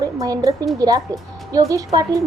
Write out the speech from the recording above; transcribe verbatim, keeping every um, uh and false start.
Mahendra Singh Girase, Yogesh Patil.